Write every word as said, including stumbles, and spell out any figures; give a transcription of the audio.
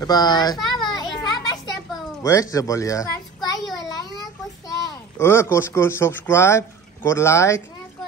บ๊ายบาย Father is a vegetable. Vegetable, yeah. Subscribe your like กดแชร์ เออกดกด subscribe กด like. กด.